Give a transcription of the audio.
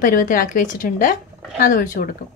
പരുവത്തിലാക്കി വെച്ചിട്ടുണ്ട്, അത് ഒഴിച്ചു കൊടുക്കും.